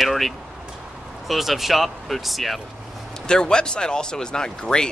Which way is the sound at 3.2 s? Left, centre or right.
Centre.